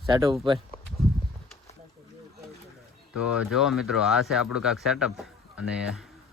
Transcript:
Setup ઉપર. તો જો મિત્રો, આ છે આપણું કાંઈક સેટઅપ અને.